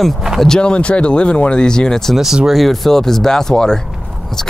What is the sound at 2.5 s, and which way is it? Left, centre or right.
Speech, centre.